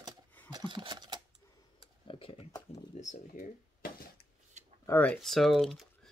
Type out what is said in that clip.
Okay, move this over here. All right, so